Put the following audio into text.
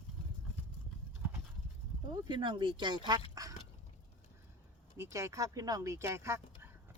โอ้พี่น้องดีใจคัก ดีใจคักพี่น้องดีใจคัก